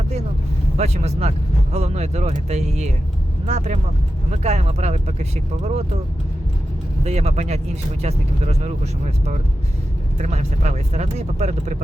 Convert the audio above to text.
Годину. Бачимо знак головної дороги та її напрямок. Вмикаємо правий показчик повороту, даємо понять іншим учасникам дорожнього руху, що ми тримаємося правої сторони. Попереду.